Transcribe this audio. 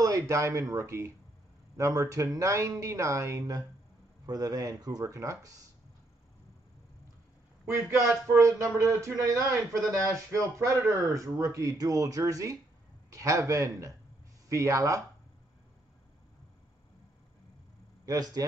A diamond rookie, number 299 for the Vancouver Canucks. We've got for number 299 for the Nashville Predators, rookie dual jersey, Kevin Fiala. Got a